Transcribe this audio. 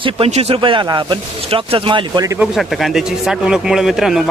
125 रुपये झाला. आपण स्टॉकचाच माल, क्वालिटी बघू शकता कांद्याची. साठवणूकमुळे मित्रांनो.